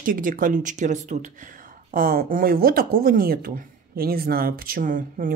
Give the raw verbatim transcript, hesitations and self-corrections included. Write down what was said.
Где колючки растут. А у моего такого нету. Я не знаю, почему у него.